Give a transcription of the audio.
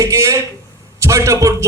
থেকে 6টা পর্যন্ত।